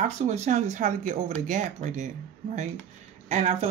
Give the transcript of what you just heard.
Obstacle and challenge is how to get over the gap right there, right? And I feel